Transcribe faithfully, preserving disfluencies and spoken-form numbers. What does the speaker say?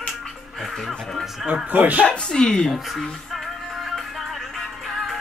I think so. Or Push. Pepsi! Pepsi.